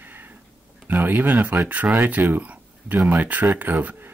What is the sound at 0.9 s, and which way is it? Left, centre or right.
Speech, right.